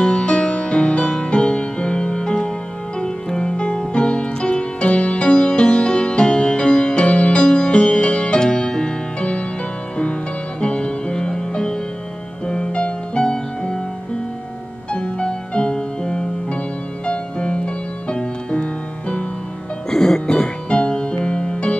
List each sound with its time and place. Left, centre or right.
0.0 s music: left
10.6 s music: left
14.9 s music: left
19.9 s music: centre